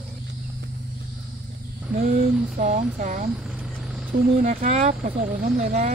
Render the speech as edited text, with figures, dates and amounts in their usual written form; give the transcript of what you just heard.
หนึ่ง สอง สาม ชูมือนะครับ ประสบผลสำเร็จแล้ว